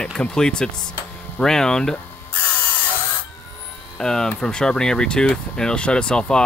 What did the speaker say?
It completes its round from sharpening every tooth, and it'll shut itself off.